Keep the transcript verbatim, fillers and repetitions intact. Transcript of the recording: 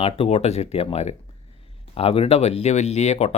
നാട്ടുകോട്ട ചെട്ടിയന്മാർ. അവരുടെ വലിയ വലിയ കൊട്ടാ.